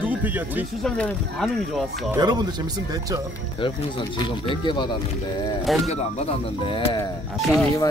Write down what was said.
누구 픽이었지? 우리 시청자님들 반응이 좋았어. 여러분들 재밌으면 됐죠. 별풍선 지금 100개 받았는데 100개도 안 받았는데 12만.